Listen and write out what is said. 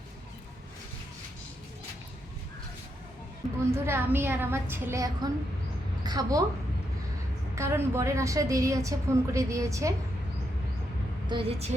বন্ধুরা, আমি আর আমার ছেলে এখন খাবো, কারণ বরের আসা দেরি আছে, ফোন করে দিয়েছে। তো এই যে।